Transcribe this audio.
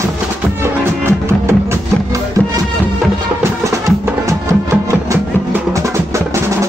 (no speech)